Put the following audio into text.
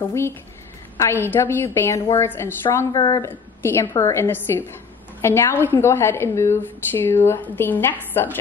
The week, IEW, banned words, and strong verb, the emperor in the soup. And now we can go ahead and move to the next subject.